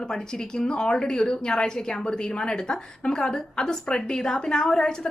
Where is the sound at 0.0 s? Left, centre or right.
Centre.